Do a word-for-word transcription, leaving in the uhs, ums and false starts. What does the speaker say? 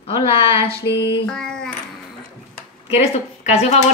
Hola, Ashley. Hola. ¿Quieres tu canción favorita?